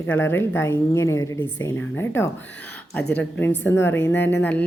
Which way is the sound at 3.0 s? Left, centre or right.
Left.